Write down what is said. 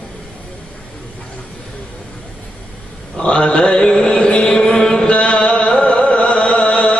عليهم.